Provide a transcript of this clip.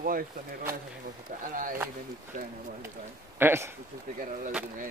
Vaihtaa, niin Raisa sanoi, että älä ei me mitään enää vaihdeta. Sitten kerran löytyi, niin ei.